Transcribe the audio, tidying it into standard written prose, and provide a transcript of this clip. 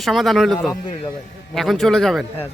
সমাধান হইলো তো? আলহামদুলিল্লাহ ভাই। এখন চলে যাবেন? হ্যাঁ।